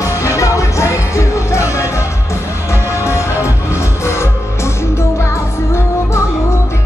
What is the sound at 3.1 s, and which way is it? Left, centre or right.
Music, left.